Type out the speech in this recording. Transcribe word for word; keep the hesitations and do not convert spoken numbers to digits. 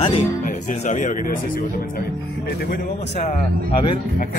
Mate. Ay, sí, sabía lo que te iba a decir, si vos también sabías. Este, bueno, vamos a, a ver acá.